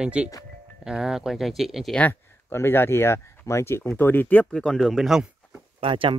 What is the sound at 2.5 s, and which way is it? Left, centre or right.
Speech, left.